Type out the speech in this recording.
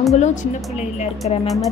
நாங்களும் சின்ன பிள்ளையில இருக்கிற மெமரி.